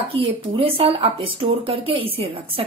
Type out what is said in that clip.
ताकि ये पूरे साल आप स्टोर करके इसे रख सकते।